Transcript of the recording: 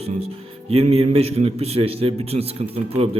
20-25 günlük bir süreçte bütün sıkıntının problemi.